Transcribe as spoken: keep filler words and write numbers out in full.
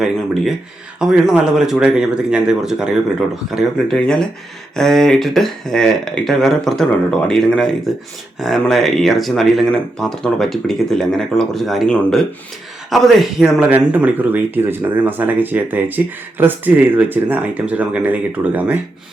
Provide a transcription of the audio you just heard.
കാര്യങ്ങളും പിടിക്കുക. അപ്പോൾ എണ്ണ നല്ലപോലെ ചൂടായി കഴിഞ്ഞപ്പോഴത്തേക്ക് ഞാൻ ദേ കുറച്ച് കറിവേപ്പില ഇട്ടു കേട്ടോ. കറിവേപ്പില ഇട്ട് കഴിഞ്ഞാൽ ഇട്ടിട്ട് ഇട്ടാൽ വേറെ പ്രത്യേകത ഉണ്ട് കേട്ടോ. അടിയിലിങ്ങനെ ഇത് നമ്മളെ ഈ ഇറച്ചി അടിയിലിങ്ങനെ പാത്രത്തോട് പറ്റി പിടിക്കത്തില്ല. അങ്ങനെയൊക്കെയുള്ള കുറച്ച് കാര്യങ്ങളുണ്ട്. അപ്പോൾ ദേ ഈ നമ്മൾ രണ്ട് മണിക്കൂർ വെയിറ്റ് ചെയ്ത് വെച്ചിട്ടുണ്ട്. അതിന് മസാലയൊക്കെ ചെയ്ത് തേച്ച് റെസ്റ്റ് ചെയ്ത് വെച്ചിരുന്ന ഐറ്റംസ് നമുക്ക് എണ്ണയിലേക്ക് ഇട്ട് കൊടുക്കാമേ.